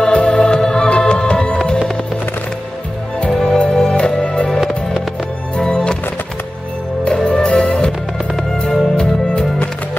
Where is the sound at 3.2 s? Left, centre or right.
Centre.